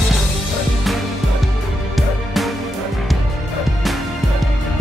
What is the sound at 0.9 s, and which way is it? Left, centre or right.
Music, centre.